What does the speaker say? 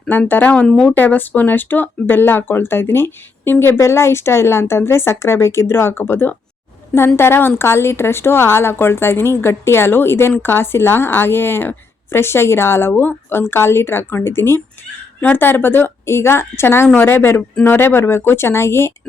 ನಂತರ ಒಂದು 3 ಟೇಬಲ್ ಸ್ಪೂನಷ್ಟು ಬೆಲ್ಲ ಹಾಕ್ಕೊಳ್ತಾ ಇದ್ದೀನಿ. ನಿಮಗೆ ಬೆಲ್ಲ ಇಷ್ಟ ಇಲ್ಲ ಅಂತಂದರೆ ಸಕ್ಕರೆ ಬೇಕಿದ್ದರೂ ಹಾಕೋಬೋದು. ನಂತರ ಒಂದು 1/4 ಲೀಟ್ರಷ್ಟು ಹಾಲು ಹಾಕ್ಕೊಳ್ತಾ ಇದ್ದೀನಿ. ಗಟ್ಟಿ ಹಾಲು, ಇದೇನು ಕಾಸಿಲ್ಲ, ಹಾಗೆ ಫ್ರೆಶ್ ಆಗಿರೋ ಹಾಲವು. ಒಂದು 1/4 ಲೀಟ್ರ್ ಹಾಕ್ಕೊಂಡಿದ್ದೀನಿ. ನೋಡ್ತಾ ಇರ್ಬೋದು, ಈಗ ಚೆನ್ನಾಗಿ ನೊರೆ ಬರಬೇಕು ಚೆನ್ನಾಗಿ.